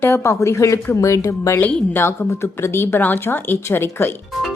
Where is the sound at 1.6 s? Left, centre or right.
Left.